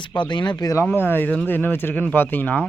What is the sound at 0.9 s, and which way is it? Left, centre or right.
Speech, left.